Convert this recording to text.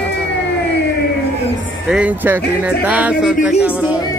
Pinche jinetazo este cabrón.